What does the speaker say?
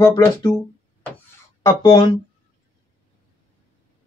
Plus 2 upon.